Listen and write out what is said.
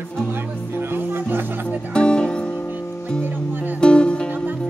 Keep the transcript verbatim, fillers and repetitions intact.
You know? We have issues with our kids even, like they don't want to clean up after.